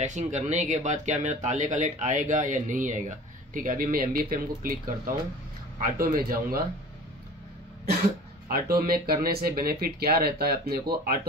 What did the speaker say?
Flashing करने के बाद क्या मेरा ताले का लाइट आएगा या नहीं आएगा। ठीक है, अभी मैं MBFM को क्लिक करता हूँ, ऑटो में जाऊँगा। ऑटो में करने से बेनिफिट क्या रहता है अपने को, ऑटो।